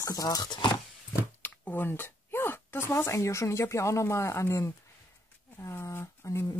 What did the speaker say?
Gebracht. Und ja, das war es eigentlich auch schon. Ich habe hier auch nochmal an den